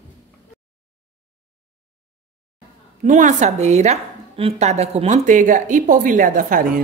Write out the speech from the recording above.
Numa assadeira, untada com manteiga e polvilhada farinha.